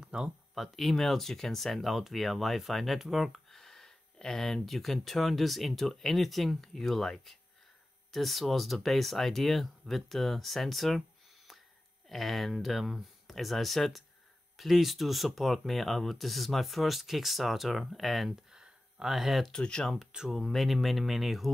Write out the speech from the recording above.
No, but emails you can send out via Wi-Fi network, and you can turn this into anything you like. This was the base idea with the sensor, and as I said, please do support me. This is my first Kickstarter, and I had to jump through many, many, many